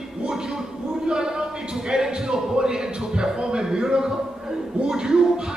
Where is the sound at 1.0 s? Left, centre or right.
Right.